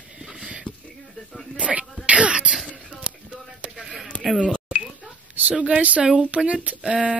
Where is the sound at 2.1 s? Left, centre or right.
Right.